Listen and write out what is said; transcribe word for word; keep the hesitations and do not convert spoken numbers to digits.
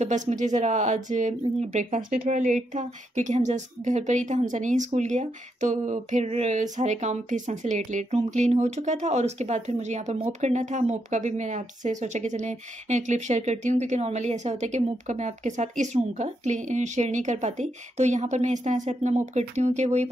तो बस मुझे ज़रा आज ब्रेकफास्ट भी थोड़ा लेट था क्योंकि हमज़ा घर पर ही था, हमज़ा नहीं स्कूल गया, तो फिर सारे काम फिर से late late. Room clean हो चुका था और उसके बाद फिर मुझे यहाँ पर मोप करना था। मोप का भी मैंने आपसे सोचा कि चलें क्लिप शेयर करती हूँ, क्योंकि नॉर्मली ऐसा होता है कि मोप का मैं आपके साथ इस रूम का क्लीन शेयर नहीं कर पाती। तो यहाँ पर मैं इस तरह से अपना मोप करती हूँ कि वही।